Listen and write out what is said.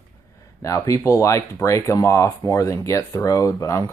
Now, people like to break them off more than get throwed, but I'm